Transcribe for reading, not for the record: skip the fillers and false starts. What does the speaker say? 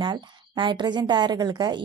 Nitrogen ടയറുകൾക്ക്.